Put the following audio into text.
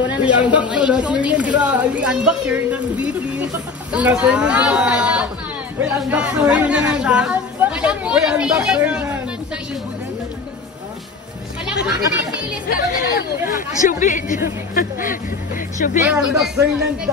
Uy, unbox ko na si Hernan dira. Uy, unbox Hernan B, please. Uy, Unbox Hernan. Uy, unbox Hernan. Shubi. Shubi. Uy, unbox Hernan.